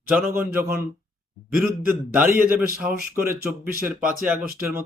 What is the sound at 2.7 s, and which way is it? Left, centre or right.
Speech, right.